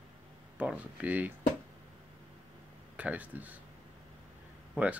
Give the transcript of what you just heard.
Bottles of beer, coasters. Works.